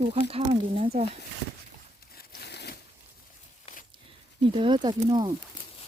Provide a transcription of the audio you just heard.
ดูข้างๆดีนะจ๊ะ นี่เด้อจ้ะพี่น้อง